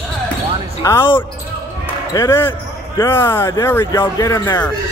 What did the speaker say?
Out. Hit it. Good. There we go. Get him there.